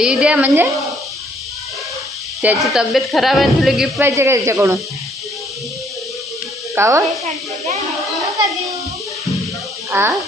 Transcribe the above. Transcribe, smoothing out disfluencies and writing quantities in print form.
द्या म्हणजे त्याची तब्येत खराब आहे, तुला गिफ्ट पाहिजे का त्याच्याकडून? का हो? आ?